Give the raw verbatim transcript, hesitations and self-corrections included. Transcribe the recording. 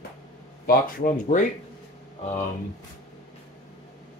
Box runs great. Um,